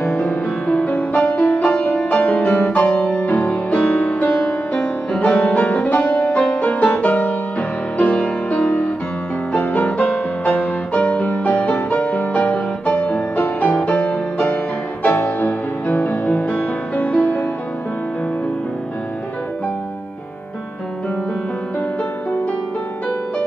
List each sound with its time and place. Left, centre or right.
0.2 s music: left